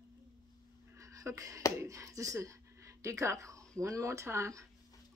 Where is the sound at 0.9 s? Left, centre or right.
Right.